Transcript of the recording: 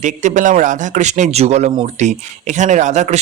দেখতে পেলাম রাধাকৃষ্ণের যুগল মূর্তি। এখানে রাধাকৃষ্ণ।